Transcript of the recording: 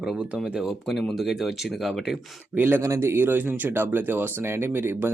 ప్రభుత్వం అయితే ఒప్పుకొని ముందుకైతే వచ్చింది కాబట్టి వీళ్ళకనేది ఈ రోజు నుంచి డబ్బులు అయితే వస్తున్నాయండి. మీరు ఇబ్బంది.